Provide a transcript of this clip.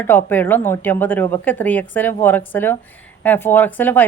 ടോപ്പേ ഉള്ളൂ 150 രൂപക്ക്. 3XL 4XL 4XL.